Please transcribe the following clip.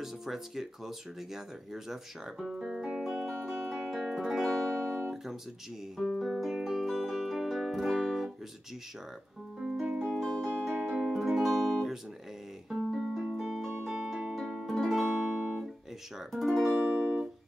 The frets get closer together. Here's F sharp. Here comes a G. Here's a G sharp. Here's an A. A sharp.